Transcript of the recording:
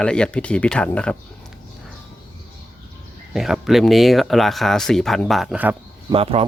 ละเอียดพิถีพิถันนะครับ นี่ครับเล่มนี้ราคา 4,000 บาทนะครับ มาพร้อม